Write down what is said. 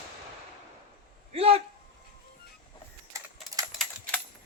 Reload.